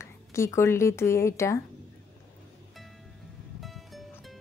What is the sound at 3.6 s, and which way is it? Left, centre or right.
Music, centre.